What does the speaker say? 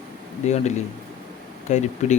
ഇത് കണ്ടില്ലേ, കരിപ്പിടി.